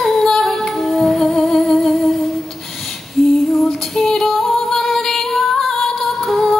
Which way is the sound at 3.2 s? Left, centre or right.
Centre.